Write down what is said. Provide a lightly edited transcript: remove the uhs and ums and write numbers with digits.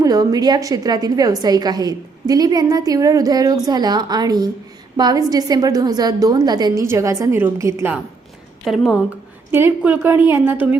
मुलं मीडिया क्षेत्रातील व्यावसायिक आहेत. दिलीप यांना तीव्र हृदयरोग झाला आणि 22 डिसेंबर 2002ला त्यांनी जगाचा निरोप घेतला. तर मग दिलीप कुलकर्णी यांना तुम्ही